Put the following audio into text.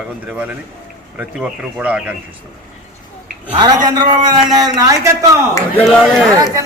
భగవంతుడు ఇవ్వాలని ప్రతి ఒక్కరూ కూడా ఆకాంక్షిస్తున్నారు. నారా చంద్రబాబు నాయుడు నాయకత్వం.